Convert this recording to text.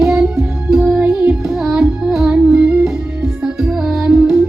ยนไว้ผ่านพัน สักวัน